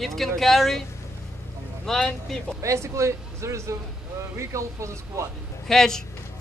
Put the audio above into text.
It can carry 9 people. Basically, there is a vehicle for the squad. Hatch.